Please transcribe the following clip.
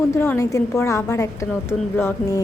বন্ধুরা, অনেকদিন পর আবার একটা নতুন ব্লগ নিয়ে।